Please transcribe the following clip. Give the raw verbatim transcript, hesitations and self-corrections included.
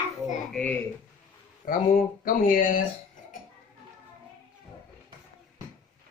Okay. Ramu, come here.